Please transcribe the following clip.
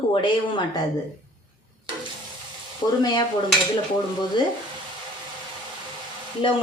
உடையவும் மாட்டாது. பொறுமையாக போடுங்க. இதில் போடும்போது இல்லை.